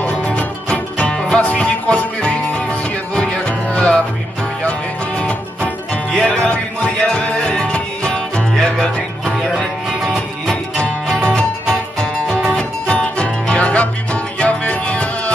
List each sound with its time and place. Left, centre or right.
0.0 s music: left
6.2 s music: centre
10.0 s music: centre
10.5 s music: centre